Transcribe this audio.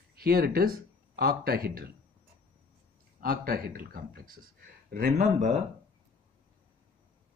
Here it is octahedral complexes. Remember,